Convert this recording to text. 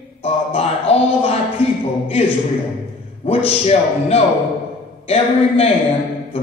by all thy people Israel, which shall know every man the